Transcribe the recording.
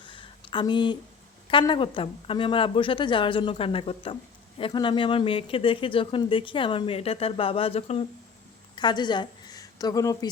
আমি কান্না করতাম, আমি আমার আব্বুর সাথে যাওয়ার জন্য কান্না করতাম। এখন আমি আমার মেয়েকে দেখে যখন দেখি আমার মেয়েটা তার বাবা যখন কাজে যায় তখন ও।